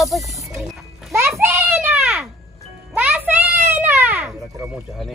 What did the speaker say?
Pues, ¡vecina! ¡Vecina! Yo la quiero mucho, Jani.